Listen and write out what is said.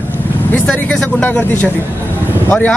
इस तरीके से गुंडागर्दी चली। और यहाँ।